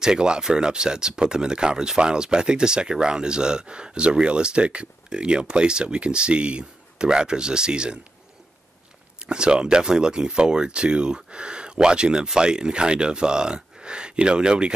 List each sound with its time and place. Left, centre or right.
0.0 s speech: centre
9.2 s speech: centre